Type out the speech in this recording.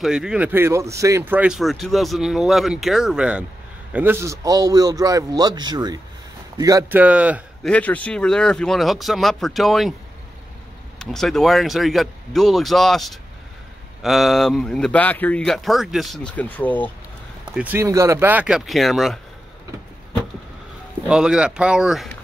If you're going to pay about the same price for a 2011 Caravan, and this is all-wheel drive luxury. You got the hitch receiver there if you want to hook something up for towing. Looks like the wiring's there. You got dual exhaust. In the back here, you got park distance control. It's even got a backup camera. Oh, look at that power.